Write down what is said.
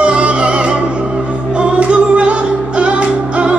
On the run.